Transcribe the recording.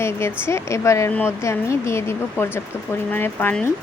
হয়ে গেছে। এবার এর মধ্যে আমি দিয়ে দিব পর্যাপ্ত পরিমাণে পানি।